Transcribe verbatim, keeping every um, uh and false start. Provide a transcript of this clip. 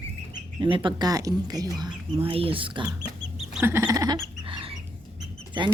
May, may pagkain kayo ha. Umayos ka. Saan?